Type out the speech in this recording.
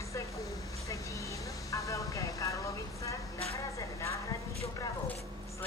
Úseků Vsetín a Velké Karlovice nahrazen náhradní dopravou.